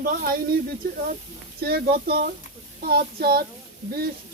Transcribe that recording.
আমরা আইনি বিচার চেয়ে গত 5/4/20।